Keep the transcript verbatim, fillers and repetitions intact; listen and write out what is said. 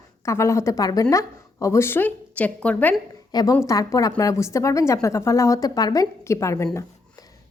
কাফালা হতে পারবেন না, অবশ্যই চেক করবেন এবং তারপর আপনারা বুঝতে পারবেন যে আপনার কাফালা হতে পারবেন কি পারবেন না।